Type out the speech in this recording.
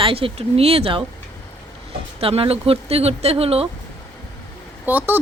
আইসে একটু নিয়ে যাও। তো আমরা হলো ঘুরতে ঘুরতে হলো কত।